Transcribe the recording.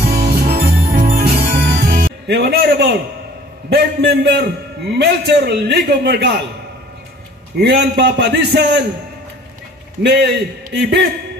Hi Honorable Board Member Melchor Ligo Mergal. Ngan papadisan ni Ibit.